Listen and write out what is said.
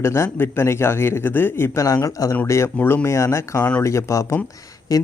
தான் விற்பனைக்காக இருக்குது. இப்போ நாங்கள் அதனுடைய முழுமையான காணொளியை பார்ப்போம்.